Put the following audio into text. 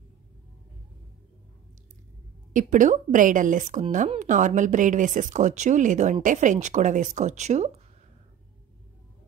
ఇప్పుడు braid అల్లేసుకుందాం. Normal braid వేసేసుకోవచ్చు, లేదు అంటే ఫ్రెంచ్ కూడా వేసుకోవచ్చు.